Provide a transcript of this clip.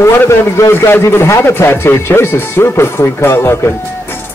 One of them, those guys even have a tattoo. Chase is super clean cut looking.